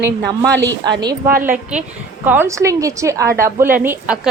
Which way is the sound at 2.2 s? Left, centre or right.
Centre.